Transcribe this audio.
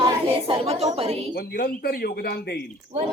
माझे सर्वतोपरी व निरंतर योगदान देईन.